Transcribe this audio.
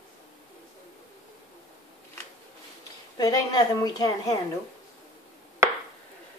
But it ain't nothing we can't handle.